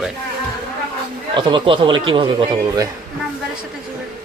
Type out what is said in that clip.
অথবা কথা বলে কিভাবে কথা বলবে? নাম্বারের সাথে যোগাযোগ।